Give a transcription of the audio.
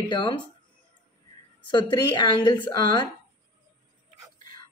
Terms. So three angles are.